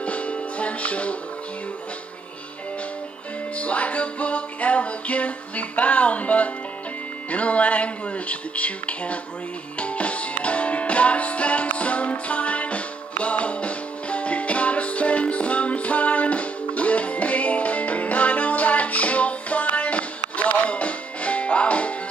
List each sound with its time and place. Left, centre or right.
0.0 s music: left
3.5 s music: left
7.2 s speech: left
9.8 s music: left